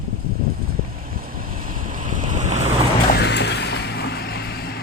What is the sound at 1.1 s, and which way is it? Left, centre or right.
Waves, right.